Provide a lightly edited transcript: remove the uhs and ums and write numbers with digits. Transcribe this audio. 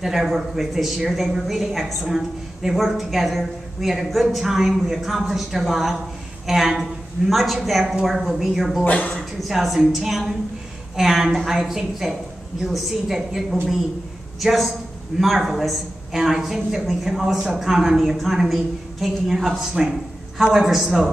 That I worked with this year. They were really excellent. They worked together. We had a good time. We accomplished a lot. And much of that board will be your board for 2010. And I think that you'll see that it will be just marvelous. And I think that we can also count on the economy taking an upswing, however slow.